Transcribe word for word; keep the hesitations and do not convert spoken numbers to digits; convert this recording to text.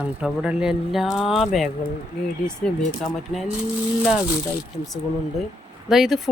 കേട്ടോ. ഇവിടെയുള്ള എല്ലാ ബാഗുകളും, ലേഡീസിന് ഉപയോഗിക്കാൻ പറ്റുന്ന എല്ലാവിധ ഐറ്റംസുകളും ഉണ്ട്. അതായത്.